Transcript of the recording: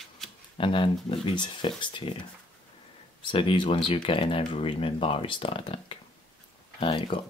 And then these are fixed here. So these ones you get in every Minbari starter deck. You've got